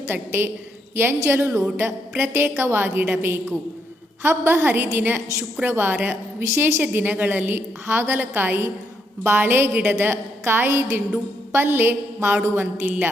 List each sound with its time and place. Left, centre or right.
0.1 s a woman's voice: right
6.4 s a woman's voice: right
6.8 s a woman's voice: right